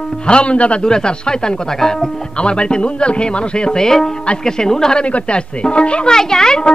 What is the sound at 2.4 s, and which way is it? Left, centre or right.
Speech, left.